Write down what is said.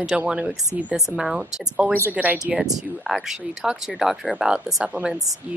I don't want to exceed this amount. It's always a good idea to actually talk to your doctor about the supplements you